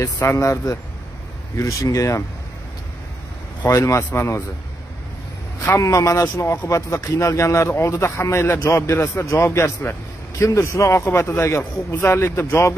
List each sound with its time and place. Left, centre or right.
0.4 s speech: left
3.6 s speech: left
5.6 s a man's voice: left